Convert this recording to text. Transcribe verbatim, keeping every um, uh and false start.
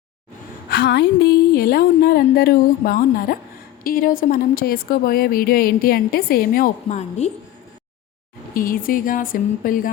Hi అండి, ఎలా ఉన్నారు అందరూ? బాగున్నారా? ఈరోజు మనం చేసుకోబోయే వీడియో ఏంటి అంటే సేమియా ఉప్మా అండి. ఈజీగా, సింపుల్గా.